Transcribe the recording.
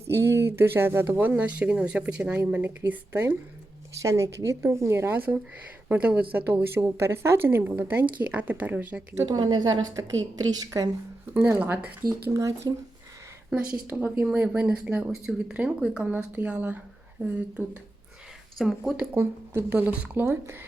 І дуже задоволена, що він вже починає у мене квісти. Ще не квітнув ні разу. Можливо, за того, що був пересаджений, молоденький, а тепер вже квітне. Тут у мене зараз такий трішки нелад в тій кімнаті. В нашій столовій ми винесли ось цю вітринку, яка в нас стояла тут, в цьому кутику. Тут було скло.